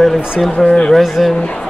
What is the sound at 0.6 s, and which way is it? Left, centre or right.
Speech, left.